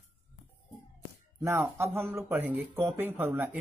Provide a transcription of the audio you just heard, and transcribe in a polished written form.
Now अब हम लोग पढ़ेंगे कॉपिंग फार्मूला।